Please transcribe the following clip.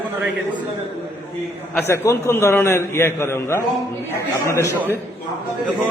আচ্ছা, কোন কোন ধরনের ইয়ে করে ওনারা আপনাদের সাথে?